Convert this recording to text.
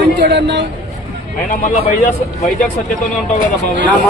అయినా మళ్ళీ వైజాగ్ సత్యతోనే ఉంటావు కదా బాబు.